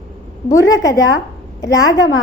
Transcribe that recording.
బుర్రకథ, రాగమా.